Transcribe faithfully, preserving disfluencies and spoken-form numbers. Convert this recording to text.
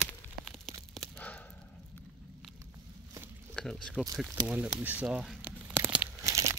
Okay, let's go pick the one that we saw.